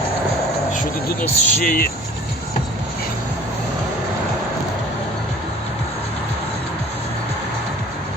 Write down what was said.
Що тут у нас ще є?